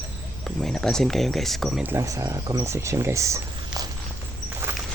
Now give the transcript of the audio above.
Pag may napansin kayo guys, comment lang sa comment section guys.